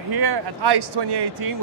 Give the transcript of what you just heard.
Here at ICE 2018.